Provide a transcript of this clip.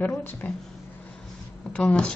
Беру тебе. Вот у нас.